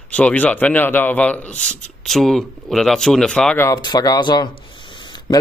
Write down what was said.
So, wie gesagt, wenn ihr da was zu oder dazu eine Frage habt, Vergaser,